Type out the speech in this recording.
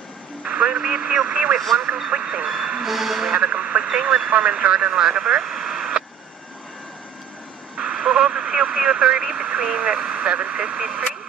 It's going to be a TOP with one conflicting. We have a conflicting with Foreman Jordan Lagerberg, who holds a TOP authority between 7:53